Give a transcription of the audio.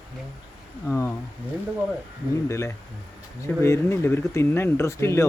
ആ, മീനുണ്ട് കുറേ. മീനുണ്ട് അല്ലേ? പക്ഷെ വരുന്നില്ല, ഇവർക്ക് തിന്നാൻ ഇൻട്രസ്റ്റ് ഇല്ല.